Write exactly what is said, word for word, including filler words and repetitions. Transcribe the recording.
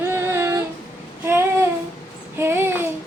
হ্যাঁ হ্যাঁ।